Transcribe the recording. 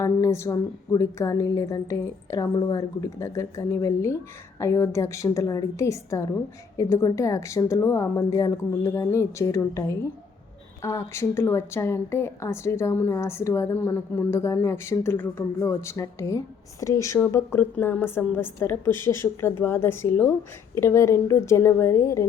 ఆంజనేయ స్వామి గుడికి కానీ లేదంటే రాముల వారి గుడి దగ్గర కానీ వెళ్ళి అయోధ్య అక్షింతలు అడిగితే ఇస్తారు. ఎందుకంటే ఆ అక్షింతలు ఆ మందిరాలకు ముందుగానే చేరుంటాయి. ఆ అక్షింతలు వచ్చాయంటే ఆ శ్రీరాముని ఆశీర్వాదం మనకు ముందుగానే అక్షింతల రూపంలో వచ్చినట్టే. శ్రీ శోభకృత్నామ సంవత్సర పుష్యశుక్ల ద్వాదశిలో 22 జనవరి.